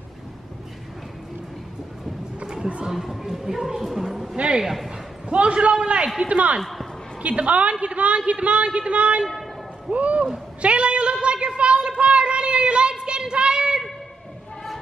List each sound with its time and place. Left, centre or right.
2.4 s a sound: right
2.9 s speech: centre
5.3 s a man's voice: right
6.6 s speech: centre
7.2 s a man's voice: right
10.6 s a sound: right